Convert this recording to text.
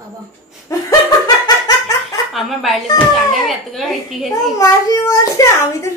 আমার বাড়িতে জানে আমি এতগুলো মিষ্টি খেয়েছি। মাসি বলছে আমি তো।